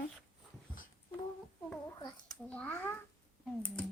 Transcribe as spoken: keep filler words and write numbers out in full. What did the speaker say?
Bu, bu ya.